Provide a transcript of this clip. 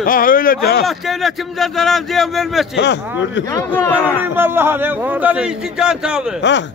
Ha öyle de ha. Allah devletimize zarar ziyan vermesin. Ha gördün mü? Kurban olayım Allah'a. Bundan iyisi can sağlığı. Ha.